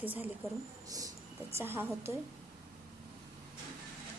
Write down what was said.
झाली करून. तर चहा होतोय.